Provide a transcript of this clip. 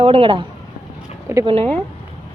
ஓடுங்கடா குட்டி பொண்ணு.